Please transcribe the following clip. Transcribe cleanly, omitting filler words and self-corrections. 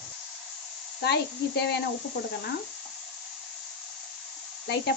காய்க்கு தேவையான உப்பு போட்டுக்கலாம். லைட்டாக.